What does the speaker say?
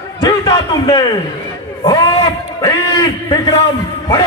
जीता तुमने। ओ वीर विक्रम। बड़े।